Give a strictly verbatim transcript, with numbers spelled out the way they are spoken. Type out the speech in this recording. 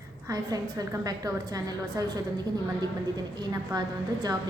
Hi friends, welcome back to our channel. ಹೊಸ ವಿಷಯದೊಂದಿಗೆ ನಿಮ್ಮೊಂದಿಗೆ ಬಂದಿದ್ದೇನೆ. ಏನಪ್ಪ ಅದು ಅಂದರೆ ಜಾಬ್.